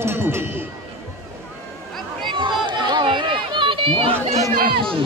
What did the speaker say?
One elimination.